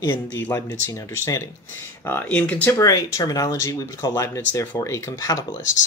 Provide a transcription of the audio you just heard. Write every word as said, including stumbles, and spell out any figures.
in the Leibnizian understanding. Uh, in contemporary terminology, we would call Leibniz, therefore, a compatibilist.